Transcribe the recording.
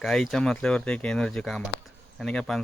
गाईच्या म्हटल्यावरती एक एनर्जी कामात आणि काय.